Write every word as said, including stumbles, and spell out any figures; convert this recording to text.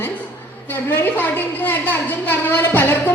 ഫെബ്രുവരി ഫോർട്ടീൻത്തിന് നേരത്തെ അർജുൻ പറഞ്ഞ പോലെ പലർക്കും.